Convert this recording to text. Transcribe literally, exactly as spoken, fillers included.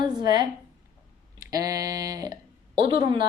Ve e, o durumda.